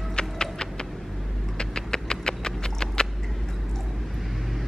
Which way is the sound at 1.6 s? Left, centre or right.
Left.